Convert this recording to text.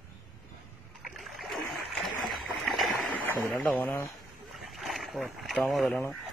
മുതലുണ്ടോ മോനെ? ഒട്ടാ മുതലാണ്.